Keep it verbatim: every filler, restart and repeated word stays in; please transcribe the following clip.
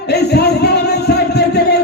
এই সাজদা আহমেদ সাহেবদেরকে।